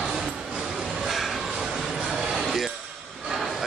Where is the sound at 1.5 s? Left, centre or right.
Centre.